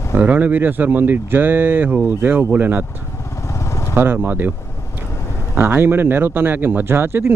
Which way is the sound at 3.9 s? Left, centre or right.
Right.